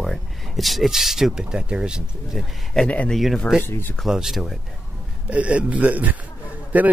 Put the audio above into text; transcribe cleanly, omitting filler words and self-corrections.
It. It's stupid that there isn't, and the universities are closed to it. They don't.